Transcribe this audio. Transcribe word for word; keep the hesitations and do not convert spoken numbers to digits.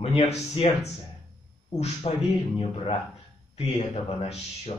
Мне в сердце, уж поверь мне, брат, ты этого насчет.